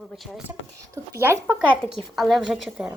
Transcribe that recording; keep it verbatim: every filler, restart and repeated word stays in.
Вибачаюся. Тут п'ять пакетиків, але вже чотири.